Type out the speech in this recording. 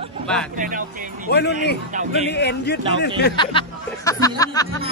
บ้า โอ้ย รุ่นนี้ รุ่นนี้เอ็นยึด เดาเก่ง